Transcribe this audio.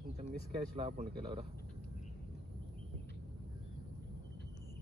ಇಂಚ miss catch ಆಪುಂಡು ಕೆಲವರ.